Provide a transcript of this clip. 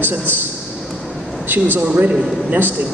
Since she was already nesting.